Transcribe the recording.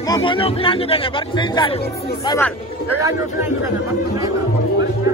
Moom moo ñëw final ñu gagné, barke Sëñ Saliou. Baye Fall, yow yaa ñëw final ñu gagné.